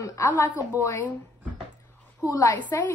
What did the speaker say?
I like a boy who, like, say